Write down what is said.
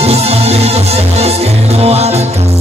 Tus malditos celos que no hagan caso.